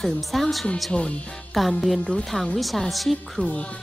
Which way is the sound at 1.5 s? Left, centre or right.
Centre.